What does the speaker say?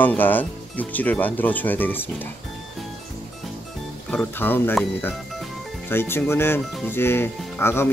조만간 육지를 만들어 줘야 되겠습니다. 바로 다음 날입니다. 자, 이 친구는 이제 아가미.